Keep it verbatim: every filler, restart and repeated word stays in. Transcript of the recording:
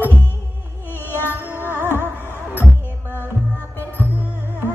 ยา ไม่มาเป็นเพื่อน